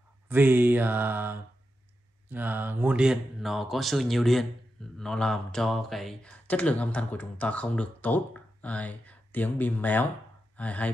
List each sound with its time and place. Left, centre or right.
0.3 s mantra: centre
2.2 s speech: centre